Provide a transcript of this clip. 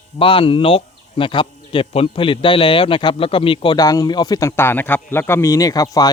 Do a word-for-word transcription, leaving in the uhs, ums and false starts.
บ้านนกนะครับ เก็บผลผลิตได้แล้วนะครับ แล้วก็มีโกดังมีออฟฟิศต่างๆนะครับ แล้วก็มีเนี่ยครับไฟ